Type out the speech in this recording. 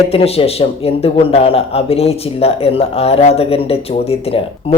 ശേഷം എന്തുകൊണ്ടാണ് അഭിനയിച്ചില്ല എന്ന ആരാധകന്റെ ചോദ്യത്തിന്.